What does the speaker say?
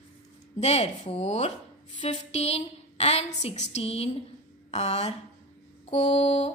Therefore, 15 and 16 are co.